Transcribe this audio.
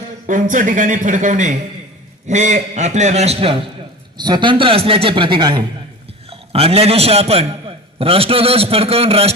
उंच ठिकाणी फडकवणे हे आपले राष्ट्र स्वतंत्र असल्याचे प्रतीक आहे. आदल्या दिवशी आपण राष्ट्रध्वज फडकवून राष्ट्र.